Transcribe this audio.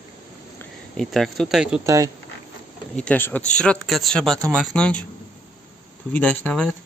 I tak, tutaj, tutaj. I też od środka trzeba to machnąć. Tu widać nawet.